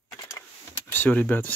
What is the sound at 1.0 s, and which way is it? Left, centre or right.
Speech, left.